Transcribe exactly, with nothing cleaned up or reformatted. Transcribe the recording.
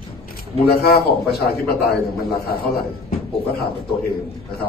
มูลค่าของประชาธิปไตยเนี่ยมันราคาเท่าไหร่ ผมก็ถามกับตัวเองนะครับ